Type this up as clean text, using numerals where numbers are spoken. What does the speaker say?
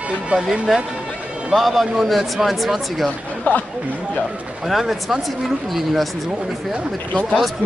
Bei Lemnet. War aber nur eine 22er. Ja. Und dann haben wir 20 Minuten liegen lassen, so ungefähr. Mit